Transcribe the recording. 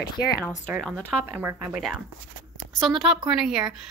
Here, and I'll start on the top and work my way down. So on the top corner here,